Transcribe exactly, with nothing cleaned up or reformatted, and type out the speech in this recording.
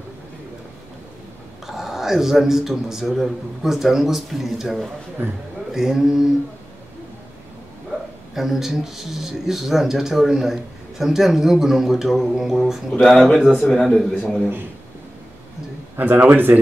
Ah, izvo handisitomboziva kuti ari kupi because tangosplita. Then kana kuti izvozvo handichatauri naye. Sometimes ndinogona kungofunga. Kuti ana kuendesa seven hundred reshamwari yako. Hanzi ana kuendesa.